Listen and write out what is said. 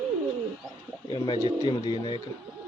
या मस्जिद थी मदीना एक।